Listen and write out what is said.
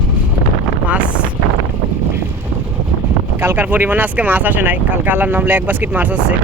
মাছ কালকার পরিমাণে আজকে মাছ আসে নাই, কালকে আল্লাহর নামলে এক বাস্কেট মাছ আসছে।